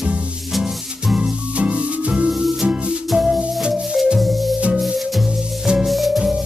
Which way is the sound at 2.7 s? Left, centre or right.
Centre.